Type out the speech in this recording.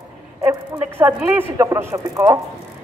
Έχουν εξαντλήσει το προσωπικό.